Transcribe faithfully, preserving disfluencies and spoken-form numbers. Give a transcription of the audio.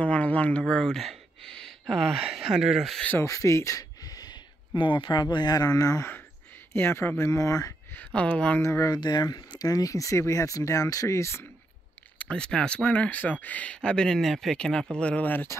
One along the road, uh, hundred or so feet more probably, I don't know. Yeah, probably more all along the road there. And you can see we had some down trees this past winter, so I've been in there picking up a little at a time.